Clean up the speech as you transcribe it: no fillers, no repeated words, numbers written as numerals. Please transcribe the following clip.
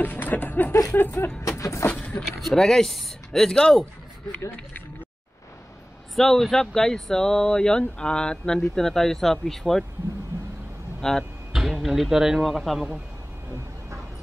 Tara guys, let's go! So what's up guys? So yon, at nandito na tayo sa Fishport. At yan, nandito rin yung mga kasama ko.